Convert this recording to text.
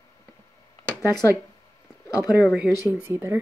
That's like, I'll put it over here so you can see it better.